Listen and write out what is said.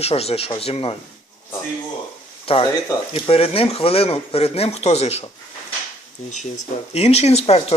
Що ж зайшов зі мною? Так. Так. І перед ним хвилину, перед ним хто зайшов? Інший інспектор. Інший інспектор.